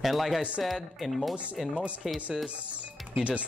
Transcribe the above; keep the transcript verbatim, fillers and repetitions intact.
And like I said, in most, in most cases, you just